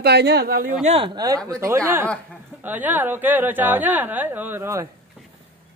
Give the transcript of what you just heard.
Tay nhá, giao lưu nhá. Đấy, buổi tối nhá. Rồi nhá, ok rồi chào nhá. Đấy, rồi rồi.